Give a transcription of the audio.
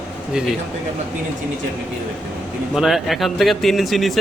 জি জি। এখান থেকে আপনার 3 ইঞ্চি নিচে আপনি বীজ রাখতে পারবেন। 3 ইঞ্চি। মানে এখান থেকে 3 ইঞ্চি নিচে।